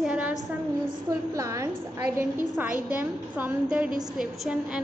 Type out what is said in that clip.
Here are some useful plants. Identify them from their description and